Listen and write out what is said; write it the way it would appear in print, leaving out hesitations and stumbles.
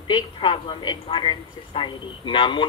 Big problem in modern society. Namun.